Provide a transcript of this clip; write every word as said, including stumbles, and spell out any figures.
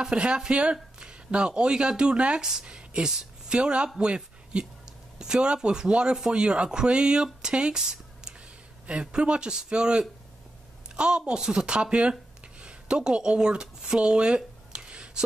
Half and half here. Now all you gotta do next is fill it up with fill it up with water for your aquarium tanks, and pretty much just fill it almost to the top here. Don't go overflow it. So.